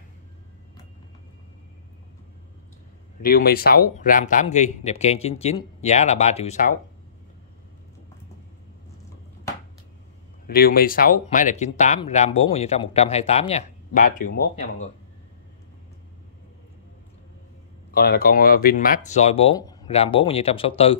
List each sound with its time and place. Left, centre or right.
3.2 s speech: left
10.4 s speech: left
17.9 s speech: left